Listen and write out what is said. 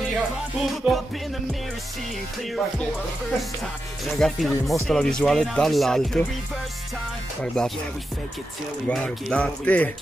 Tutto. Ragazzi, vi mostro la visuale dall'alto. Guardate, guardate.